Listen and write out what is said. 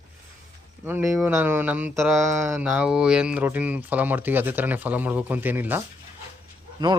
ನೋಡಿ ನೀವು, ನಾನು ನಮ್ಮ ಥರ ನಾವು ಏನು ರೊಟೀನ್ ಫಾಲೋ ಮಾಡ್ತೀವಿ ಅದೇ ಥರನೇ ಫಾಲೋ ಮಾಡಬೇಕು ಅಂತೇನಿಲ್ಲ. ನೋಡಿ.